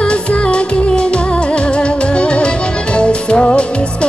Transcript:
Загинала. Софийско.